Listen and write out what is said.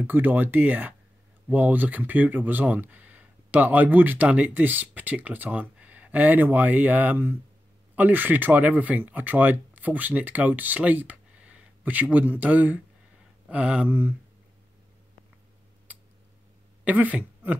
A good idea while the computer was on, but I would have done it this particular time. Anyway, I literally tried everything. I tried forcing it to go to sleep, which it wouldn't do. Everything. I